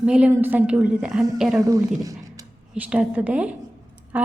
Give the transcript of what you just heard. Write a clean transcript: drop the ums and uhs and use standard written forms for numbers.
ಮೇಲೆ ಒಂದು ಸಂಖ್ಯೆ ಉಳಿದಿದೆ, 2 ಉಳಿದಿದೆ. ಎಷ್ಟಾಗ್ತದೆ?